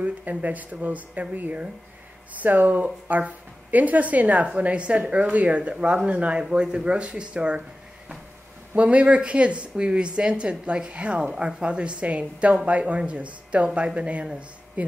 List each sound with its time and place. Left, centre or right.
0.0 s speech: right
8.7 s speech: right